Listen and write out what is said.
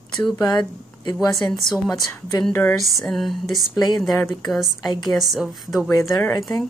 Too bad it wasn't so much vendors and display in there because I guess of the weather, I think.